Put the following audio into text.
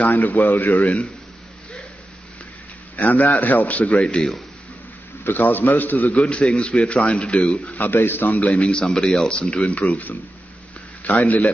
Kind of world you're in. And that helps a great deal, because most of the good things we are trying to do are based on blaming somebody else and to improve them. Kindly let